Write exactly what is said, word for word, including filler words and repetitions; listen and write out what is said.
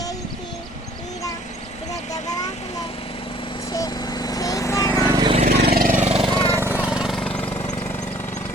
ఈడ ఈడ దెబ్బ తాకలే. చేయి కాడ దెబ్బ తాకలే.